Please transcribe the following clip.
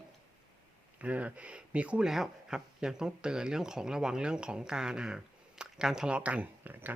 มีคู่แล้วครับยังต้องเตือนเรื่องของระวังเรื่องของการทะเลาะกันการ